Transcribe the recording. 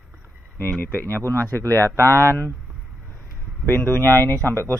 Nih nitiknya pun masih kelihatan. Pintunya ini sampai.